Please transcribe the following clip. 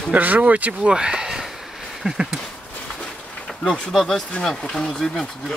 Живое тепло. Лех, сюда дай стремянку, а то мы заебемся.